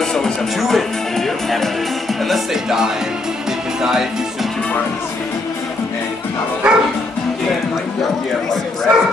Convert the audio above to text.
Always have Do it. Unless they die. They can die if you swim too far in the sea. And not only you gain, like, you have like breath.